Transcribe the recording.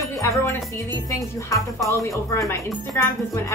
If you ever want to see these things, you have to follow me over on my Instagram, because whenever